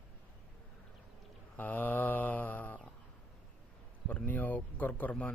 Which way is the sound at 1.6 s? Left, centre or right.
Left.